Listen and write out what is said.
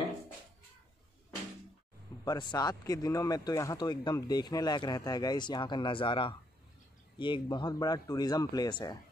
बरसात के दिनों में तो यहाँ तो एकदम देखने लायक रहता है गाइस यहाँ का नज़ारा। ये एक बहुत बड़ा टूरिज़्म प्लेस है।